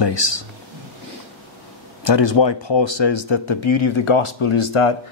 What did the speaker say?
Place. That is why Paul says that the beauty of the gospel is that